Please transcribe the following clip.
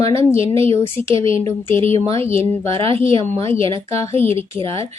மனம் என்ன யோசிக்க வேண்டும் தெரியுமா? என் வராகி அம்மா எனக்காக இருக்கிறார்.